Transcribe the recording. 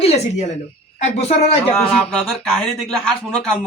কিল্লাই serial এলো? এক বছর আগে কইছি। আপনাদের কাহিনী দেখলে হাসমু না কান্দমু।